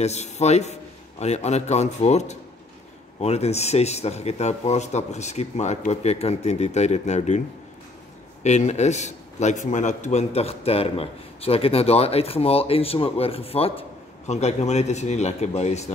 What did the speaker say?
Is 5, aan die ander kant word 160. Ek het nou 'n paar stappe geskiep, maar ek hoop jy kan teen die tyd dit nou doen. N is, lyk vir my na 20 terme. So ek het nou daai uitgemaal en sommer oorgevat. Gaan kyk nou maar net as jy nie lekker by is.